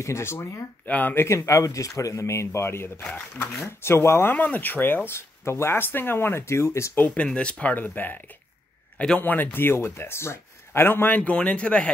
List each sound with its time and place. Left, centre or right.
0.0 s speech: left
0.8 s speech: left
4.3 s speech: left
7.2 s speech: centre
9.2 s speech: left
11.1 s speech: centre